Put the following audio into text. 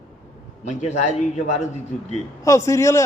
মাইনষে চাই হিসাবে আরো জিতুত গিয়ে। হ্যাঁ, সিরিয়ালে।